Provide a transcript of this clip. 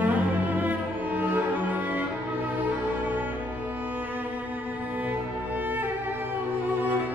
(no speech)